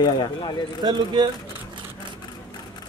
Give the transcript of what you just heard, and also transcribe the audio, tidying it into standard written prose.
Sir, look here.